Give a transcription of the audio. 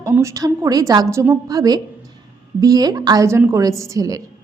অনুষ্ঠান করে জাঁকজমকভাবে বিয়ের আয়োজন করেছে ছেলের।